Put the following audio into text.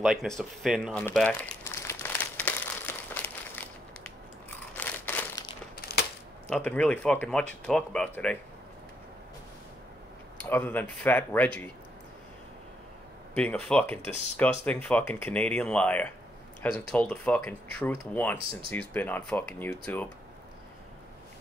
Likeness of Finn on the back. Nothing really fucking much to talk about today. Other than Fat Reggie being a fucking disgusting fucking Canadian liar. Hasn't told the fucking truth once since he's been on fucking YouTube.